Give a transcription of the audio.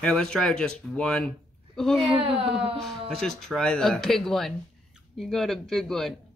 Here, let's try just one. Ew. Let's just try the... A big one. You got a big one.